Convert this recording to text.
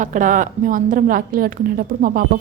అక్కడ మేమందరం రాఖీలు కట్టుకునేటప్పుడు మా పాప.